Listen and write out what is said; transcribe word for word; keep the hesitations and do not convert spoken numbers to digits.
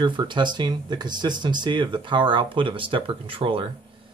For testing the consistency of the power output of a stepper controller.